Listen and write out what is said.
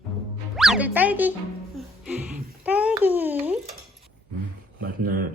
아들 딸기. 딸기. 맛있네.